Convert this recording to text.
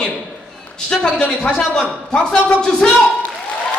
시작하기 전에 다시 한번 박수 한번 주세요!